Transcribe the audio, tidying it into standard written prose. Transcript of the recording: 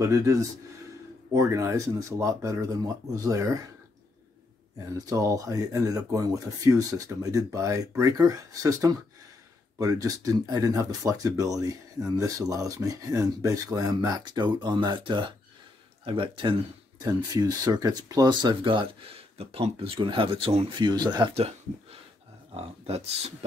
But it is organized, and it's a lot better than what was there. And it's all, I ended up going with a fuse system. I did buy breaker system, but it just didn't, I didn't have the flexibility, and this allows me. And basically I'm maxed out on that. I've got 10 fuse circuits, plus I've got the pump is going to have its own fuse. I have to, that's